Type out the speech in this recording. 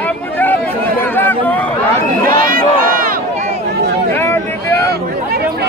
Hamjambo.